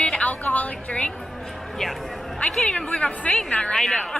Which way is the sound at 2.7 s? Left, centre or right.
Left.